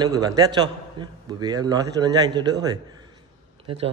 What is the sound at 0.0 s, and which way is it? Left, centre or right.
A man's voice, centre.